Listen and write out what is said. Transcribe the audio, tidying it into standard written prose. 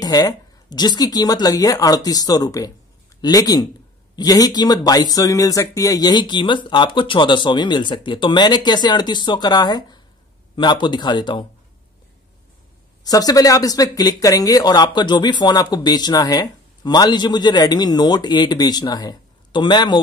है जिसकी कीमत लगी है 3800 रुपए, लेकिन यही कीमत 2200 भी मिल सकती है, यही कीमत आपको 1400 भी मिल सकती है। तो मैंने कैसे 3800 करा है मैं आपको दिखा देता हूं। सबसे पहले आप इस पर क्लिक करेंगे और आपका जो भी फोन आपको बेचना है, मान लीजिए मुझे Redmi Note 8 बेचना है, तो मैं